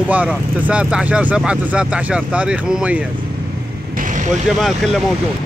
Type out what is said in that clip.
مبارك 19/7/19، تاريخ مميز والجمال كله موجود.